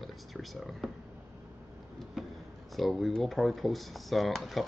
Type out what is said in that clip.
It's 3-7. So we will probably post a couple.